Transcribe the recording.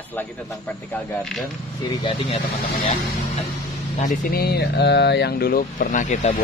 Lagi tentang vertical garden Sirih Gading ya teman-teman ya. Nah di sini yang dulu pernah kita buat.